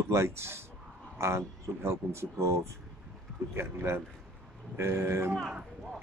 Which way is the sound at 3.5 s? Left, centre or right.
Right.